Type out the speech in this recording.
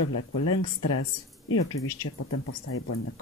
Przewlekły lęk, stres i oczywiście potem powstaje błędne.